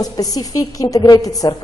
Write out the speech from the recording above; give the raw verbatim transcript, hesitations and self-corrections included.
Specific integrated circuit.